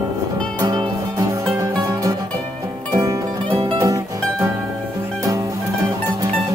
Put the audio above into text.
(no speech)